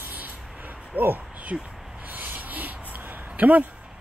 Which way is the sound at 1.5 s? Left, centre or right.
Centre.